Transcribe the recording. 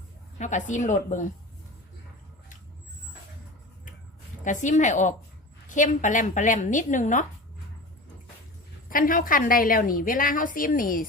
เฮาก็ซิมรสเบิ่ง ก็ซิมให้ออกเข้มปะแล่มปะแล่มนิดนึงเนาะ คันเฮาคั้นได้แล้วนี่ เวลาเฮาซิมนี่